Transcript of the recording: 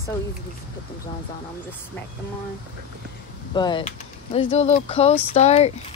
So easy to just put them Johns on. I'm just smack them on. But let's do a little cold start.